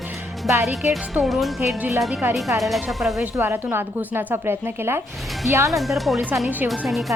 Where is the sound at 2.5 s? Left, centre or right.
Right.